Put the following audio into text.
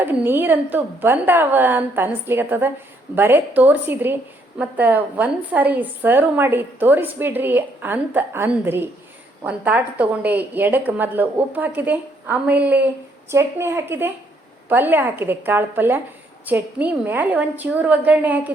ನೀರಂತೂ ಬಂದಾವ ಅಂತ ಅನಿಸ್ಲಿಕತ್ತದ. ಬರೇ ತೋರಿಸಿದ್ರಿ, ಮತ್ತು ಒಂದು ಸಾರಿ ಸರ್ವ್ ಮಾಡಿ ತೋರಿಸ್ಬಿಡ್ರಿ ಅಂತ ಅಂದ್ರಿ. ಒಂದು ತಾಟು ತೊಗೊಂಡೆ, ಎಡಕ್ಕೆ ಮೊದಲು ಉಪ್ಪು ಹಾಕಿದೆ, ಆಮೇಲೆ ಚಟ್ನಿ ಹಾಕಿದೆ, ಪಲ್ಯ ಹಾಕಿದೆ, ಕಾಳು ಪಲ್ಯ. ಚಟ್ನಿ ಮೇಲೆ ಒಂದು ಚೂರು ಒಗ್ಗರಣೆ ಹಾಕಿದೆ.